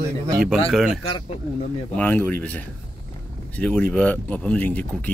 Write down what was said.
ꯕꯪꯀꯔꯅꯦ ꯃꯃꯥꯡꯗ ꯎꯔꯤꯕꯁꯦ꯫ ꯁꯤꯗ ꯎꯔꯤꯕ ꯃꯐꯝꯁꯤꯡꯁꯤ ꯀꯨꯀꯤ꯫